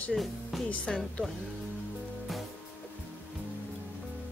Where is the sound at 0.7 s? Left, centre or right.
Left.